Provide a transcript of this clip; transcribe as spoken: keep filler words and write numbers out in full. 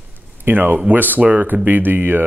You know, Whistler could be the, uh,